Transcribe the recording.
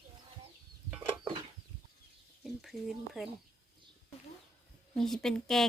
เป็นพื้นเพิ่น นี่สิเป็นแก